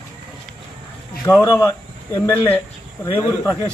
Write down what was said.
గౌరవ ఎమ్మెల్యే రేవూరి ప్రకాష్.